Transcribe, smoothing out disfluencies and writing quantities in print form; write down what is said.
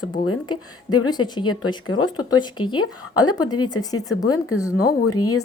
Цибулинки, дивлюся, чи є точки росту. Точки є, але подивіться, всі цибулинки знову різні.